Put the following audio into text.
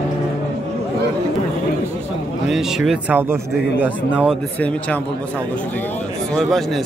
Ин швед савдо шудаги будааст. 93 чанд пул ба савдо шудаги будааст. Соҳибаш нест.